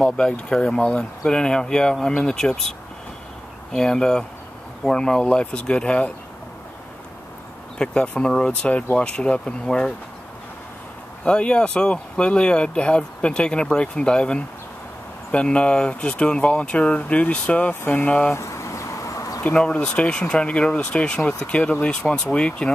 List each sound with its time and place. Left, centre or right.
0.0 s speech: centre
3.7 s speech: centre
7.8 s speech: centre
11.2 s speech: centre
18.3 s a sound: left
19.4 s speech: centre